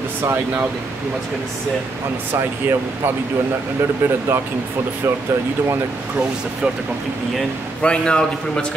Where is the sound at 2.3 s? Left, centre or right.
Right.